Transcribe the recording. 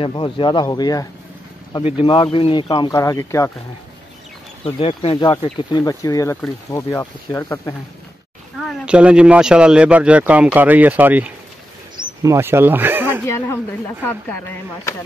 बहुत ज़्यादा हो गई है, अभी दिमाग भी नहीं काम कर रहा कि क्या कहें। तो देखते हैं जाके कितनी बची हुई है लकड़ी, वो भी आपसे शेयर करते हैं। चलें जी माशाल्लाह लेबर जो है काम कर रही है सारी माशाल्लाह। हाँ जी अल्हम्दुलिल्लाह सब कर रहे हैं माशाल्लाह।